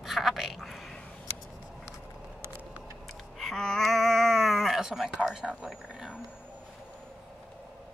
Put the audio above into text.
Poppy. That's what my car sounds like right now.